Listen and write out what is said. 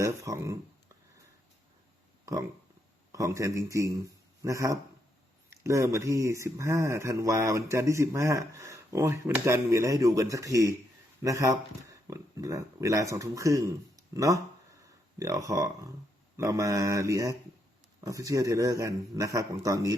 Love ของแจนจริง ๆ นะครับ เริ่มมาที่ 15 ธันวาวันจันทร์ที่ 15 โอ้ยวันจันทร์มีอะไรให้ดูกันสักทีนะครับ เวลา2 ทุ่มครึ่งเนาะเดี๋ยวขอเรามา react Official Trailer กันนะครับ ของตอนนี้